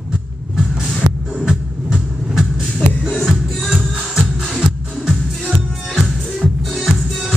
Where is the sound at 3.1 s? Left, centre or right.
Centre.